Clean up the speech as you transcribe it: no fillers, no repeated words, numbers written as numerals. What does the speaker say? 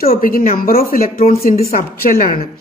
Topic number of electrons in the subshell ആണ്.